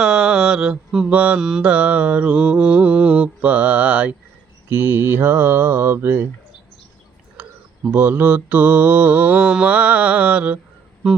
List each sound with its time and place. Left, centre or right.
0.0 s mantra: centre
1.4 s mantra: centre
1.6 s mantra: centre
4.7 s speech: right
7.9 s mantra: right